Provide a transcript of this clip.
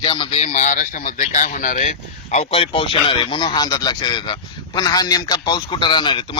राज्यामध्ये, महाराष्ट्रामध्ये काय होणार आहे? अवकाळी पाऊस येणार आहे, म्हणून हा अंदाज लक्षात येतात. पण हा नेमका पाऊस कुठं राहणार आहे? तुम्हाला.